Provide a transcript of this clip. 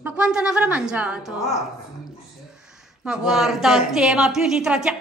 Ma quanta ne avrà mangiato? Ma guarda te, ma più li trattiamo.